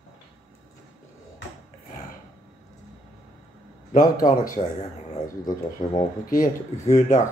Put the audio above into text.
Ja. Dan kan ik zeggen, dat was helemaal verkeerd gedacht.